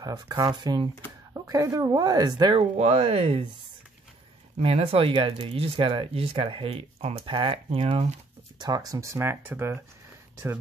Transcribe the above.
Puff Koffing. Okay, there was. Man, that's all you gotta do. You just gotta hate on the pack, you know? Talk some smack to the